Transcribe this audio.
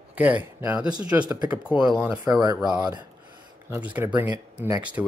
Okay, now this is just a pickup coil on a ferrite rod. And I'm just going to bring it next to